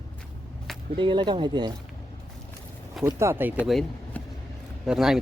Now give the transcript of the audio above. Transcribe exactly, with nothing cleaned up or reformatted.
कुठे गेला का माहिती नाही. होता आता इथे बैल तर नाही.